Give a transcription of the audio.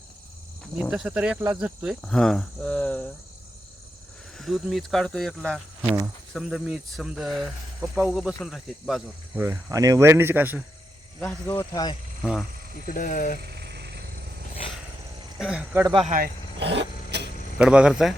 मी तसं तर एकलाच झटतोय. दूध मीच काढतो एकला. समद मीच, समद पप्पा उगं बसून राहते बाजूवर. होय, आणि वैरणीचं काय असं? घास गवत हाय. इकडं कडबा हाय. कडबा घरचा आहे?